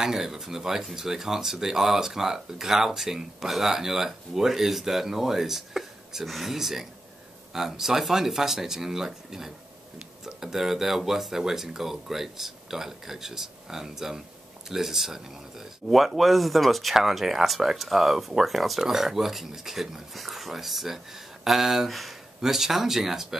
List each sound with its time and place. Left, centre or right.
0.0 s speech: centre